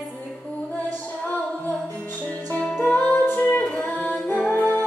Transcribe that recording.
子哭了笑了，时间都去哪了？